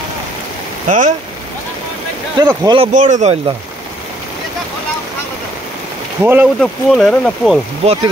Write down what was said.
त्यो त खोला बढ्यो त अहिले त। खोला उता पोल हेर न, पोल बत्ती।